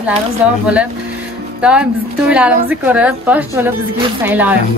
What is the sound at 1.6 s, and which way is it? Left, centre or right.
Speech, centre.